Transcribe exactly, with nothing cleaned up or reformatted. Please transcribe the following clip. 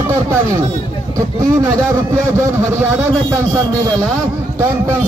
करतानी कि तीन हजार रुपया जौन हरियाणा में पेंशन मिलेला तौन पेंशन।